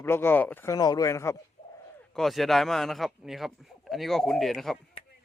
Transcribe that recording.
แล้วก็ข้างนอกด้วยนะครับ ก็เสียดายมากนะครับนี่ครับ อันนี้ก็ขุนเดชนะครับ